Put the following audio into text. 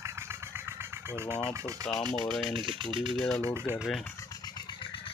और वहाँ पर काम हो रहा है, यानी कि तूड़ी वगैरह लोड कर रहे हैं।